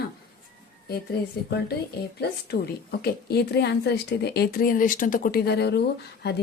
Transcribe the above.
A3 is equal to a plus 2d. Okay, a3 answer ಎಷ್ಟಿದೆ? A3 ಅಂದ್ರೆ ಎಷ್ಟು ಅಂತ ಕೊಟ್ಟಿದ್ದಾರೆ ಅವರು?